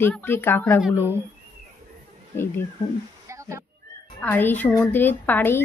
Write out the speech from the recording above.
দেখতে কাঁকড়াগুলো, এই দেখুন। আর এই সমুদ্রের পাড়েই।